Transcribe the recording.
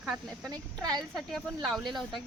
खात नाही, पण एक ट्रायलसाठी आपण लावलेला होता.